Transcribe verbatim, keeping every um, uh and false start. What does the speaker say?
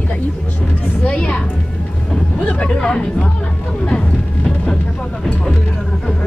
是呀。我这白头老明啊。